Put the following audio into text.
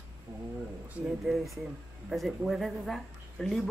Li enterese m. Paske ou wè vèsè sa, li.